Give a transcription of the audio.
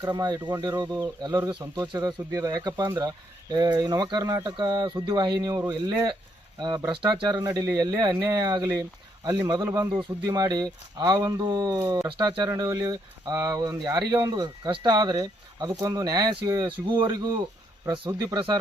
ಕಾರ್ಯಕ್ರಮ ಇಟ್ಕೊಂಡಿರೋದು ಎಲ್ಲರಿಗೂ ಸಂತೋಷದ ಸುದ್ದಿ ಅದ. ಯಾಕಪ್ಪ ಅಂದ್ರೆ ಈ ನವಕರ್ನಾಟಕ ಸುದ್ದಿವಾಹಿನಿಯವರು ಎಲ್ಲೇ ಭ್ರಷ್ಟಾಚಾರ ನಡೀಲಿ, ಎಲ್ಲೇ ಅನ್ಯಾಯ ಆಗಲಿ, ಅಲ್ಲಿ ಮೊದಲು ಬಂದು ಸುದ್ದಿ ಮಾಡಿ ಆ ಒಂದು ಭ್ರಷ್ಟಾಚಾರದಲ್ಲಿ ಒಂದು ಯಾರಿಗೆ ಒಂದು ಕಷ್ಟ ಆದರೆ ಅದಕ್ಕೊಂದು ನ್ಯಾಯ ಸಿಗುವವರೆಗೂ ಸುದ್ದಿ ಪ್ರಸಾರ.